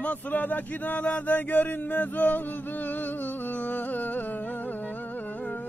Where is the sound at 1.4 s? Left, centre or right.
Left.